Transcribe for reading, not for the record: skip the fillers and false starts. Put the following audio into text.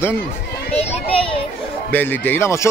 Belli değil. Belli değil ama çok